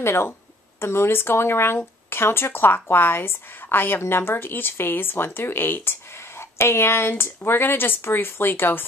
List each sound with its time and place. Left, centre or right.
0.0 s a woman's voice: left